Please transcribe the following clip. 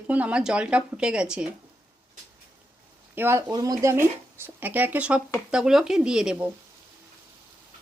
দেখুন আমার জলটা ফুটে গেছে। এবার ওর মধ্যে আমি একে একে সব কোপ্তাগুলোকে দিয়ে দেব।